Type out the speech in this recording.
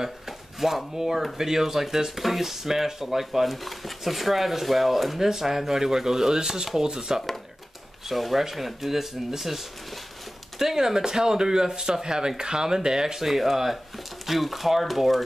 Want more videos like this, please smash the like button, subscribe as well. And this, I have no idea where it goes. Oh, this just holds the stuff in there. So we're actually going to do this, and this is thing that Mattel and WF stuff have in common. They actually do cardboard.